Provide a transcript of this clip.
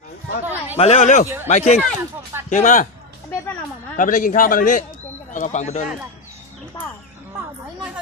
มาเร็วเร็วมาคิง คิงมา เบสไปเอามา ถ้าไม่ได้กินข้าวมาตรงนี้เอากระปังไปเดิน เปล่าเปล่า.